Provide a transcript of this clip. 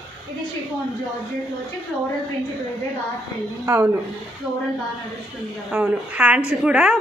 ఇది chiffon georgette లో వచ్చి ఫ్లోరల్ ప్రింట్స్. ఇప్పుడు ఇవే బాగా ట్రెండింగ్. అవును. ఫ్లోరల్ బాగా నడుస్తుంది కదా. అవును, హ్యాండ్స్ కూడా.